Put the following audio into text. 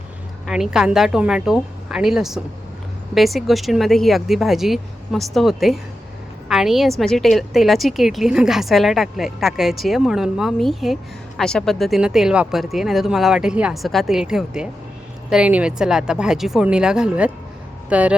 आणि कांदा, टोमॅटो आणि लसूण. बेसिक गोष्टींमध्ये ही अगदी भाजी मस्त होते. आणि येस, माझी तेलाची केटली ना घासायला टाकायची आहे, म्हणून मग मी हे अशा पद्धतीनं तेल वापरते. नाही तर तुम्हाला वाटेल ही असं का तेल ठेवते. तर एनिवे, चला आता भाजी फोडणीला घालूयात. तर.